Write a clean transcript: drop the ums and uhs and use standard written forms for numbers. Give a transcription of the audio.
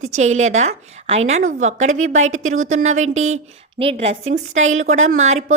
చేయలేదా? అయినా నువ్వు ఒక్కడివి బయట తిరుగుతున్నావేంటి? నీ డ్రెస్సింగ్ స్టైల్ కూడా మారిపోయింది.